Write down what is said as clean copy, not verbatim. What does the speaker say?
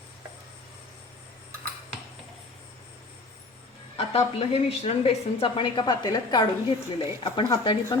आता आपलं हे मिश्रण बेसनचं आपण एका पातेल्यात काढून घेतलेलं आहे. आपण हाताने पण